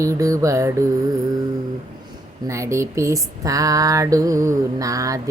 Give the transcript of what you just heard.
విడువడు, నడిపిస్తాడు నా.